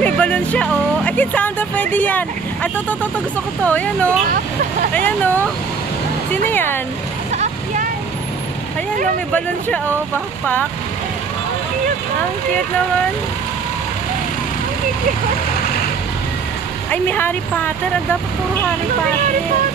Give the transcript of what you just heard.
May balon siya, oh. Ay, kay Sandra, pwede yan. Ay, to. Gusto ko to. Ayan, oh. Ayan, oh. Sino yan? Sa up yan. Ayan, oh. May balon siya, oh. Backpack. Ang cute. Ang cute naman. Ang cute. Ay, may Harry Potter. Ang dapat puro Harry Potter.